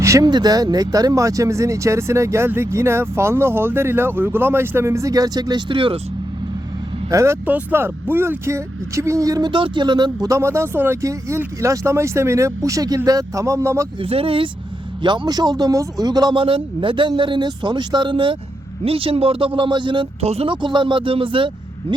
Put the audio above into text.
Şimdi de nektarin bahçemizin içerisine geldik. Yine fanlı holder ile uygulama işlemimizi gerçekleştiriyoruz. Evet dostlar, bu yılki 2024 yılının budamadan sonraki ilk ilaçlama işlemini bu şekilde tamamlamak üzereyiz. Yapmış olduğumuz uygulamanın nedenlerini, sonuçlarını, niçin bordo bulamacının tozunu kullanmadığımızı,